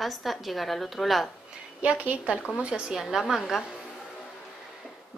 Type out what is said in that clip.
Hasta llegar al otro lado. Y aquí, tal como se hacía en la manga,